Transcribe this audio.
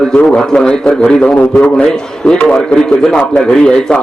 जेवू घातलं नाही तर घरी जाऊन उपयोग नाही. एक वारकरी कधी ना आपल्या घरी यायचा.